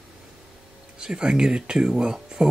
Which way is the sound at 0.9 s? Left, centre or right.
Centre.